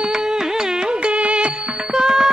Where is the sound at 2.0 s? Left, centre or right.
Centre.